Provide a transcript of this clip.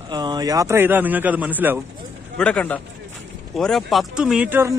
യാത്ര ചെയ്താൽ നിങ്ങൾക്കത് മനസ്സിലാവും. ഇവിടെ കണ്ട ഓരോ 10 മീറ്ററിന്.